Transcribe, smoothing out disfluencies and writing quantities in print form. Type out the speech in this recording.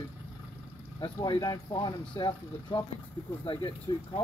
That's why you don't find them south of the tropics, because they get too cold.